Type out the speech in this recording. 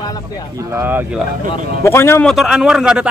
Gila, gila. Pokoknya motor Anwar nggak ada.